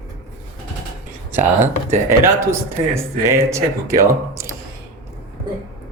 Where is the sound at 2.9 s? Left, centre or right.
Centre.